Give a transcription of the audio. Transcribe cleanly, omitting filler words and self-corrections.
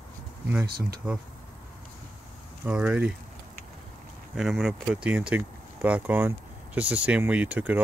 Nice and tough. Alrighty. And I'm going to put the intake back on just the same way you took it off.